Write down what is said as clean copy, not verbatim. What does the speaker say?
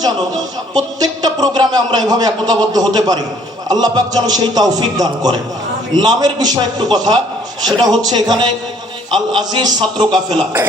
যেন প্রত্যেকটা প্রোগ্রামে আমরা এভাবে একতাবদ্ধ হতে পারি, আল্লাহ পাক যেন সেই তৌফিক দান করে। নামের বিষয়ে একটু কথা, সেটা হচ্ছে এখানে আল আজিজ ছাত্র কাফেলা।